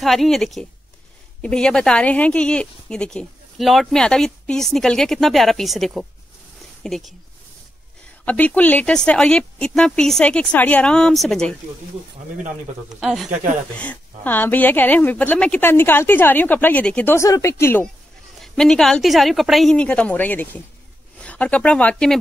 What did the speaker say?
दिखा रही हूँ, ये देखिए, ये भैया बता रहे हैं कि ये देखिए लॉट में आता है, ये पीस निकल गया, कितना प्यारा पीस है, देखो ये देखिए, और बिल्कुल लेटेस्ट है। और ये इतना पीस है कि एक साड़ी आराम से बन जाएगी। हमें भी नाम नहीं पता था क्या क्या आ जाते हैं। हाँ भैया कह रहे हैं हमें, मतलब मैं कितना निकालती जा रही हूँ कपड़ा। ये देखिए 200 रुपए किलो मैं निकालती जा रही हूँ, कपड़ा ही नहीं खत्म हो रहा है। ये देखिए, और कपड़ा वाकई में।